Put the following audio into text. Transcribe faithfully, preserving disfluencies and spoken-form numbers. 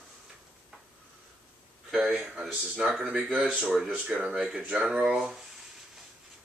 Okay, uh, this is not gonna be good, so we're just gonna make a general.